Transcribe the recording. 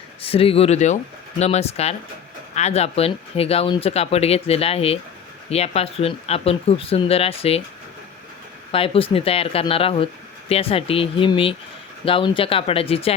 श्री गुरुदेव नमस्कार. आज आपण हे गाऊनचं कापड घेतलेलं आहे. यापासून आपण खूप सुंदर असे पायपुसणी तयार करणार आहोत. त्यासाठी ही मी गाऊनच्या कापडाची.